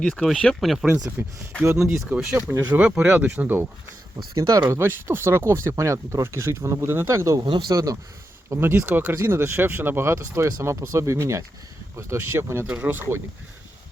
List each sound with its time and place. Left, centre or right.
0.0 s speech: centre
1.2 s speech: right
1.7 s speech: centre
4.4 s speech: right
4.7 s speech: right
8.4 s speech: right
9.1 s speech: right